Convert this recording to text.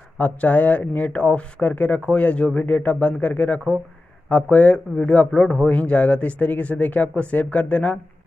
आप चाहे net of करके रखो या जो भी डेटा बंद करके रखो, आपको ये वीडियो अपलोड हो ही जाएगा। तो इस तरीके से देखिए आपको सेव कर देना।